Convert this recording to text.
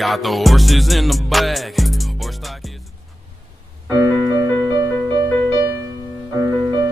Got the horses in the back. Horse stock is.